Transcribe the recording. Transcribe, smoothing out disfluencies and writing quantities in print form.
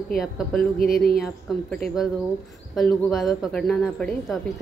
कि आपका पल्लू गिरे नहीं, आप कंफर्टेबल रहो, पल्लू को बार बार पकड़ना ना पड़े। तो आप इस